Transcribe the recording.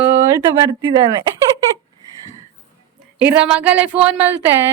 ಅಂತ ಬರ್ತಿದ್ದಾನೆ. ಇರ ಮಗಳೇ ಫೋನ್ ಮಲ್ತೆ.